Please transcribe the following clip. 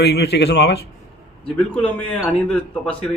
ઇન્વેસ્ટિગેશનમાં આવે છે? જી બિલકુલ, અમે આની અંદર તપાસી.